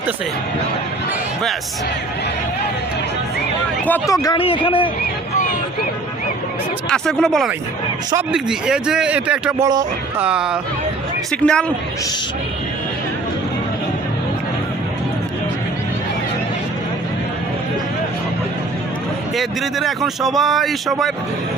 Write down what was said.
করতেছে। ব্যাস, কত গাড়ি এখানে আছে কোনো বলা নাই, সব দিক দিয়ে। এই যে এটা একটা বড় সিগন্যাল। এ ধীরে ধীরে এখন সবাই সবাই।